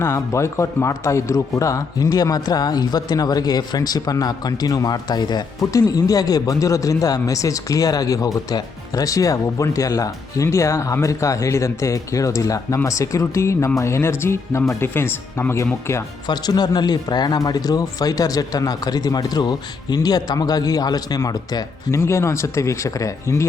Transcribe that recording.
Boycott ಮಾಡ್ತಾ ಇದ್ರೂ ಕೂಡ ಇಂಡಿಯಾ ಮಾತ್ರ ಇವತ್ತಿನವರೆಗೆ ಫ್ರೆಂಡ್ಶಿಪ್ ಅನ್ನ ಕಂಟಿನ್ಯೂ ಮಾಡ್ತಾ ಇದೆ. ಪುಟಿನ್ ಇಂಡಿಯಾಗೆ ಬಂದಿರೋದ್ರಿಂದ ಮೆಸೇಜ್ ಕ್ಲಿಯರ್ ಆಗಿ ಹೋಗುತ್ತೆ. ರಷ್ಯಾ ಒಬ್ಬಂಟಿ ಅಲ್ಲ. ಇಂಡಿಯಾ ಅಮೆರಿಕ ಹೇಳಿದಂತೆ ಕೇಳೋದಿಲ್ಲ. ನಮ್ಮ ಸೆಕ್ಯೂರಿಟಿ, ನಮ್ಮ ಎನರ್ಜಿ, ನಮ್ಮ ಡಿಫೆನ್ಸ್ ನಮಗೆ ಮುಖ್ಯ. ಫಾರ್ಚುನರ್ನಲ್ಲಿ ಪ್ರಯಾಣ ಮಾಡಿದ್ರು, ಫೈಟರ್ ಜೆಟ್ ಅನ್ನ ಖರೀದಿ ಮಾಡಿದ್ರು ಇಂಡಿಯಾ ತಮಗಾಗಿ ಆಲೋಚನೆ ಮಾಡುತ್ತೆ. ನಿಮ್ಗೇನು ಅನ್ಸುತ್ತೆ ವೀಕ್ಷಕರೇ? ಇಂಡಿಯಾ?